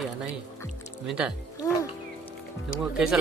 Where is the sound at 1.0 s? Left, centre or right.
Centre.